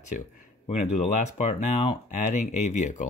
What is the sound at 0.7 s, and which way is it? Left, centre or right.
Speech, left.